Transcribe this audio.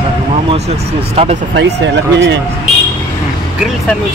Momos, starters, fries எல்லாமே. Grill sandwich.